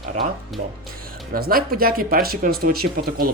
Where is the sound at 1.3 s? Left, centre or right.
Right.